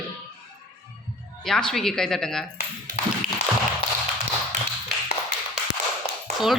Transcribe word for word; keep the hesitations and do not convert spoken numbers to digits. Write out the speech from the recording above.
யாஷ்விக்கு கை தட்டுங்க. சொல்.